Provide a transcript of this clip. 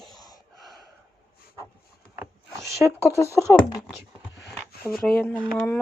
Szybko to zrobić. Dobra, jedno mamy.